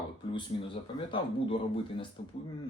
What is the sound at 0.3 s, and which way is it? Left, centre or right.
Speech, centre.